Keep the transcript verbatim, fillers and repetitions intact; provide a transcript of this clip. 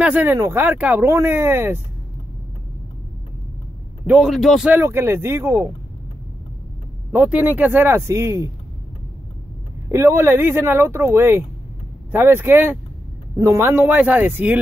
Me hacen enojar, cabrones. Yo, yo sé lo que les digo. No tienen que ser así. Y luego le dicen al otro güey: "¿Sabes qué? Nomás no vayas a decir.